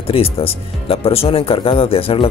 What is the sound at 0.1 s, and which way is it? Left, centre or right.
Speech, left.